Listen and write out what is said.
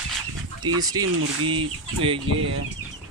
तीसरी मुर्गी ये है।